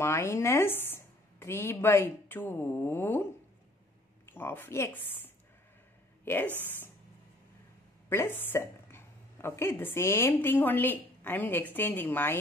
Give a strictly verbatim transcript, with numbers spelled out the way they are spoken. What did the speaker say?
Minus three by two of x. Yes, plus seven. Okay, the same thing only. I am exchanging minus.